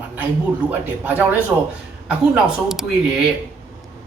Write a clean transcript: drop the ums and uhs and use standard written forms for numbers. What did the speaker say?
နိုင်ဖို့လိုအပ်တယ်။ဘာကြောင့်လဲဆိုတော့အခုနောက်ဆုံးတွေ့တဲ့